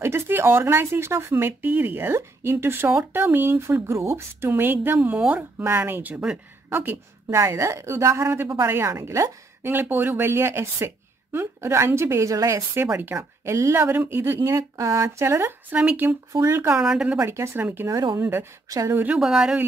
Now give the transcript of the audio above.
It is the organization of material into shorter meaningful groups to make them more manageable. Okay, അതായത് ഉദാഹരണത്തിന് ഇപ്പോൾ പറയുകയാണെങ്കിൽ നിങ്ങളിപ്പോൾ ഒരു വലിയ എസ്സേ, ഒരു 5 പേജുള്ള എസ്സേ പഠിക്കണം. എല്ലാവരും ഇത് ഇങ്ങനെ ചിലർ ശ്രമിക്കും, ഫുൾ കാണാണ്ടിരുന്ന് പഠിക്കാൻ ശ്രമിക്കുന്നവരുണ്ട്. പക്ഷെ അതിലൊരു ഉപകാരവും.